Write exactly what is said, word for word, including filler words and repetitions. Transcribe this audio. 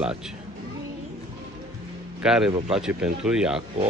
Place? Care vă place pentru Iacob?